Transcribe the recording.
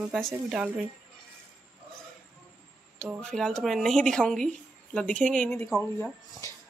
मैं पैसे भी डाल रही हूँ। तो फिलहाल तो मैं नहीं दिखाऊंगी, मतलब दिखेंगे ही नहीं, दिखाऊंगी क्या।